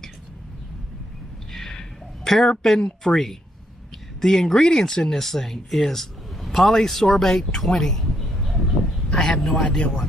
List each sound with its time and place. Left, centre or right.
1.5 s a sound: centre
2.6 s speech: centre
9.1 s speech: centre